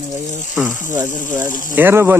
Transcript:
हेर्नुभयो।